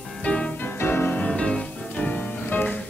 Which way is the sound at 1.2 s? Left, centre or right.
Centre.